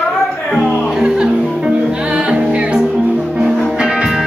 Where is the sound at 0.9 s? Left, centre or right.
Centre.